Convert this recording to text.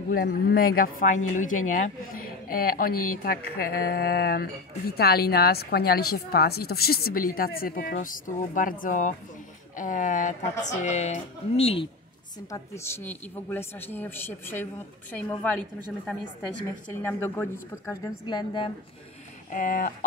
Ogóle mega fajni ludzie, nie? Oni tak witali nas, kłaniali się w pas i to wszyscy byli tacy po prostu bardzo tacy mili, sympatyczni i w ogóle strasznie się przejmowali tym, że my tam jesteśmy. Chcieli nam dogodzić pod każdym względem.